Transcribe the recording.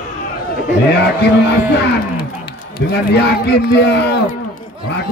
Yakin Hasan, dengan yakin dia.